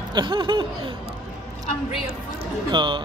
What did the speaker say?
I'm real food.